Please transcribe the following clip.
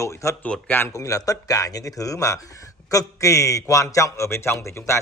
Nội thất, ruột gan cũng như là tất cả những cái thứ mà cực kỳ quan trọng ở bên trong thì chúng ta.